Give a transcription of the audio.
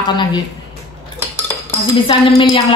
Makan lagi. Masih bisa nyemil yang